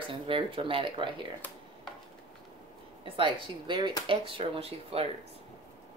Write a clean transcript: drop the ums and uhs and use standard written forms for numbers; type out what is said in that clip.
Is very dramatic right here. It's like she's very extra when she flirts.